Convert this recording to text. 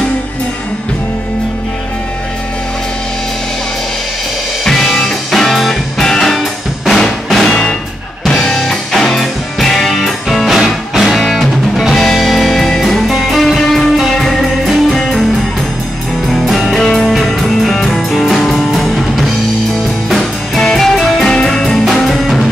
You can do.